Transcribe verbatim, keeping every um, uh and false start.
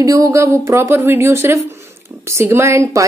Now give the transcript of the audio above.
Video होगा वो proper video सिर्फ sigma and pi.